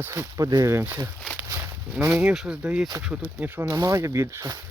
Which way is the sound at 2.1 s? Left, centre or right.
Centre.